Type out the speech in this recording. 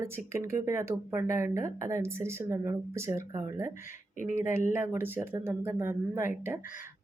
Chicken ക്യൂബിനകത്ത് ഉപ്പുണ്ടായതുകൊണ്ട് അതനുസരിച്ച് നമ്മൾ ഉപ്പ് ചേർക്കാവുള്ളൂ. ഇനി ഇതെല്ലാം കൂടി ചേർത്ത് നമുക്ക് നന്നായിട്ട്